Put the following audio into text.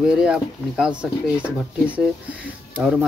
सवेरे आप निकाल सकते हैं इस भट्टी से। और।